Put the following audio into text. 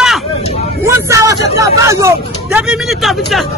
Moun sa yo se travay yo. Depi militan vin fè.